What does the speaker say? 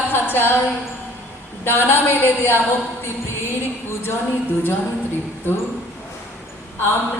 খাঁচায় ডানা মেলে দেয়া মুক্তি প্রিয়ের কুজনে দুজনে তৃপ্ত। আমরা।